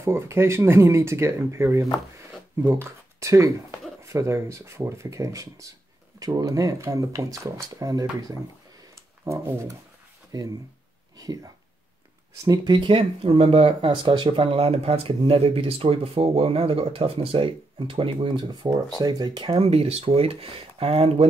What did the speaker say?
Fortification, then you need to get Imperium Book 2 for those fortifications, which are all in here, and the points cost and everything are all in here. Sneak peek here. Remember, Skyshield Phalanx landing pads could never be destroyed before. Well, now they've got a toughness 8 and 20 wounds with a 4-up save. They can be destroyed, and when